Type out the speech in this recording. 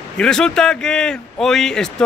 Y resulta que hoy estoy